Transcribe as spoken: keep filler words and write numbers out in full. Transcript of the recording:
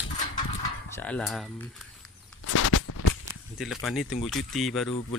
Shah Alam. Nanti lepas ni tunggu cuti baru boleh.